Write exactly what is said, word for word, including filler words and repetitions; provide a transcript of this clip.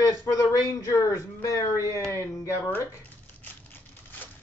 For the Rangers, Marian Gaborik.